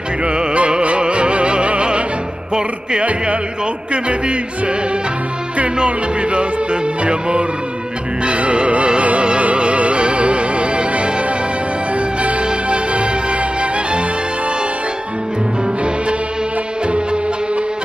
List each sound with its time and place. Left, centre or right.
0.2 s music: right
3.0 s a sound: right
3.9 s music: right
5.9 s music: right
16.8 s music: right